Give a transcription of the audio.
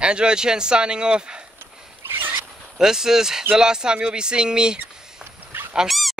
Angelo Chen signing off. This is the last time you'll be seeing me. I'm.